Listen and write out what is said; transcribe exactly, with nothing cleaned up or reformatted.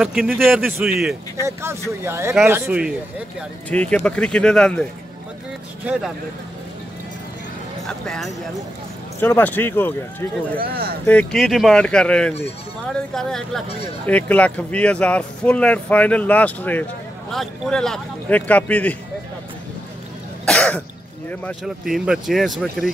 कितनी देर की सूई है? कल सूई है। कल सूई है, ठीक है। बकरी किन्ने दंद है? बकरी छह दंद। चलो बस ठीक हो गया, ठीक हो गया। तो की डिमांड कर रहे हो इनकी? डिमांड कर रहे हैं एक लाख बीस हज़ार। एक लाख बीस हज़ार full and final last rate. Last पूरे लाख। एक कापी दी। ये माशाल्लाह तीन बच्चे हैं इस बकरी।